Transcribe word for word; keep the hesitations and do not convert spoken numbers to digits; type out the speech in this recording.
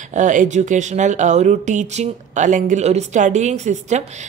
Educational ഒരു teaching അല്ലെങ്കിൽ ഒരു സ്റ്റഡിയിങ് സിസ്റ്റം.